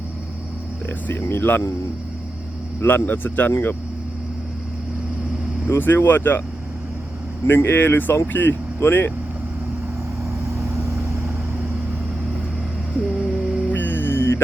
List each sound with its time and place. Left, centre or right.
1.0 s speech: left
2.8 s speech: left
5.6 s speech: left
7.4 s speech: left
13.0 s a sound: centre
13.7 s music: left